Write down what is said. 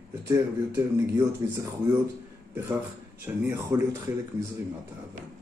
יותר ויותר נגיעות והיזכרויות בכך שאני יכול להיות חלק מזרימת האהבה.